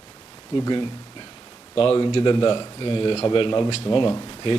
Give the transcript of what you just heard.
Bugün daha önceden de haberini almıştım ama.